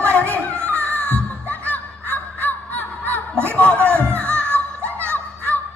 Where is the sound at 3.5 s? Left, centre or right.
Left.